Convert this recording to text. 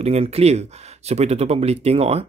Dengan clear supaya tuan-tuan boleh tengok.